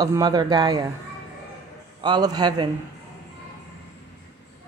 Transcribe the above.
Of Mother Gaia, all of heaven.